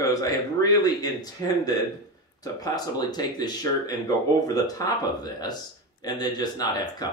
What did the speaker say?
I had really intended to possibly take this shirt and go over the top of this and then just not have cuffs.